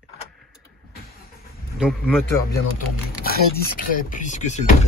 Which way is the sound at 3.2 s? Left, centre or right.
Left.